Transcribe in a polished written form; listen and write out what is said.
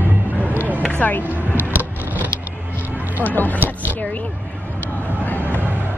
Sorry. Oh no, that's scary.